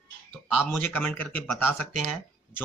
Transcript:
तो आप मुझे कमेंट करके बता सकते हैं। जो।